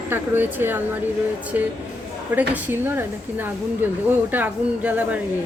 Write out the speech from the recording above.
তাক রয়েছে, আলমারি রয়েছে। ওটা কি শিলনোড়া নাকি না আগুন জ্বলছে? ও, ওটা আগুন জ্বালাবার ইয়ে।